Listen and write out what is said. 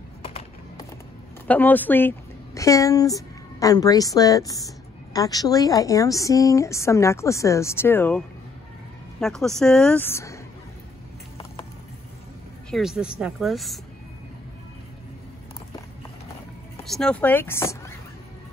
But mostly pins and bracelets. Actually, I am seeing some necklaces too. Necklaces. Here's this necklace. Snowflakes.